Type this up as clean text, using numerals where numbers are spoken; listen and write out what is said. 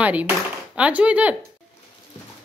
आ रही आजो इधर।